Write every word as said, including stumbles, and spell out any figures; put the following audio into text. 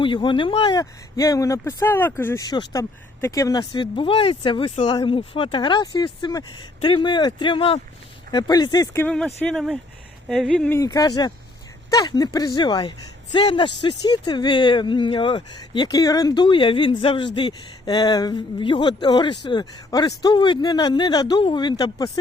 Його немає. Я йому написала, кажу, що ж там таке в нас відбувається. Вислала йому фотографію з цими трьома, трьома е, поліцейськими машинами. Е, Він мені каже: "Та не переживай. Це наш сусід, ві- м, о, який орендує, він завжди е, його арес- арестовують не на ненадовго, він там посидить.